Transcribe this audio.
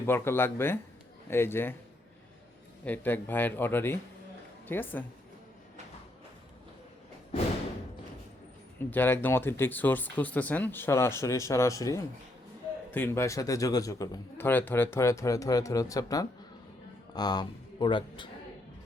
বরকা লাগবে, এই যে এটা এক ভাইয়ের অর্ডারই, ঠিক আছে? যারা একদম অথেন্টিক সোর্স খুঁজতেছেন সরাসরি সরাসরি তুহিন ভাইয়ের সাথে যোগাযোগ করবেন। থরে থরে থরে থরে থরে থরে হচ্ছে আপনার প্রোডাক্ট।